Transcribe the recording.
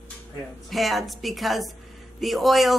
Pads because the oil